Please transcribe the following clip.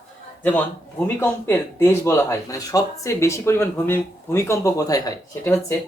যেমন ভূমিকম্পের দেশ বলা হয়, মানে সবচেয়ে বেশি পরিমাণ ভূমিকম্প কোথায় হয়, সেটা হচ্ছে।